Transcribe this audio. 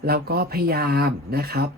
แล้วก็พยายามนะครับ